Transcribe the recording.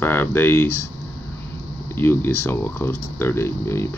5 days, you'll get somewhere close to 38 million.